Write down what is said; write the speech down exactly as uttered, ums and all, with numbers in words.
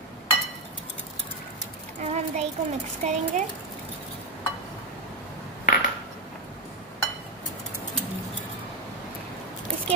अब हम दही को मिक्स करेंगे। इसके।